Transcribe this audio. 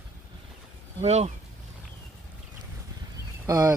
Well,